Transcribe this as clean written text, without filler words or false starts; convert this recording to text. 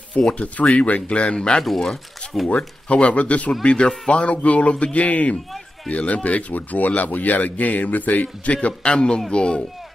4-3 when Glenn Mador scored. However, this would be their final goal of the game. The Olympics would draw level yet again with a Jacob Amlung goal.